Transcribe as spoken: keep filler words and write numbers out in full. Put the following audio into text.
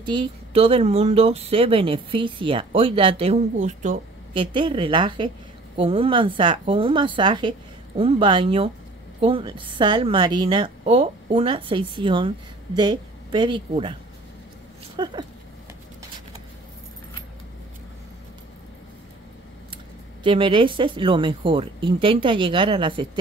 Ti todo el mundo se beneficia. Hoy date un gusto que te relaje con un, con un masaje, un baño con sal marina o una sesión de pedicura. Te mereces lo mejor. Intenta llegar a las estrellas.